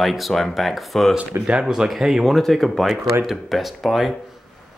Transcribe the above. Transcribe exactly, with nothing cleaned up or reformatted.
So I'm back first, but Dad was like, hey, you wanna take a bike ride to Best Buy?